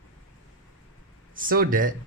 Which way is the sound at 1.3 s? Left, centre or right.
Right.